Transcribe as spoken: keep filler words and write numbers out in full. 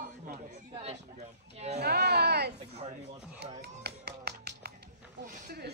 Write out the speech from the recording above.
You got it. Nice. Like part of me wants to try it.